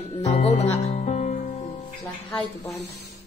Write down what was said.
Nau go langa. La hai ti bon.